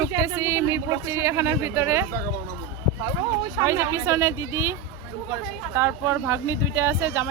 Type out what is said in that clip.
ঢুকতেছি মিরপুর চিড়িয়াখানার ভিতরে। ওই যে পিছনে দিদি, তারপর ভাগ্নি দুইটা আছে, জামাই।